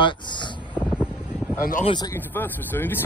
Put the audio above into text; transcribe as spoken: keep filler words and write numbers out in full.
And I'm going to take you to Versa soon. This